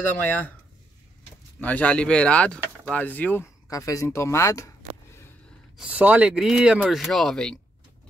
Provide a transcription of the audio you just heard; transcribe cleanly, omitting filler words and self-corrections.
Da manhã. Nós já liberado, vazio, cafezinho tomado. Só alegria, meu jovem.